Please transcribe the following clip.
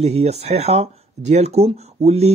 اللي هي صحيحه ديالكم واللي.